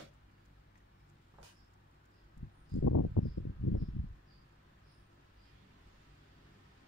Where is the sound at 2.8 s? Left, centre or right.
Left.